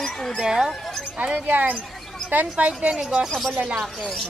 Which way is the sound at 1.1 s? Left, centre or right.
Right.